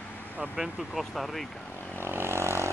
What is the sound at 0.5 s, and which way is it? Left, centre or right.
Speech, centre.